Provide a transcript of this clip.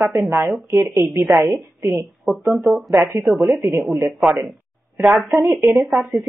কাপের নায়কের এই বিদায়ে তিনি অত্যন্ত ব্যথিত বলে তিনি উল্লেখ করেন। রাজধানীর NSRCC।